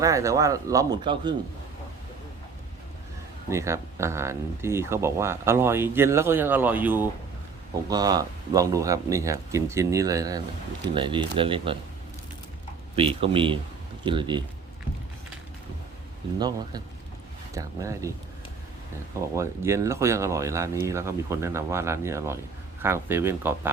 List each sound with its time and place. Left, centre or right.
0.0 s speech: centre
3.5 s speech: centre
13.0 s speech: centre
16.4 s speech: centre
19.4 s speech: centre